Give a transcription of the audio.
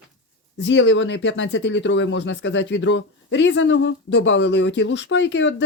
З'їли вони 15-літрове, можна сказати, відро різаного, добавили оті лушпайки.